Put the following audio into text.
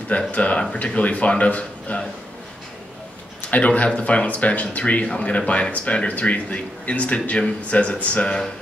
That I'm particularly fond of. I don't have the Final Expansion 3. I'm going to buy an Expander 3 the instant Jim says it's